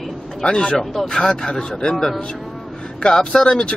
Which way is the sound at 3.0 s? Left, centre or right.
Left.